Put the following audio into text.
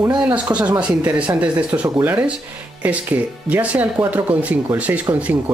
Una de las cosas más interesantes de estos oculares es que ya sea el 4,5, el 6,5,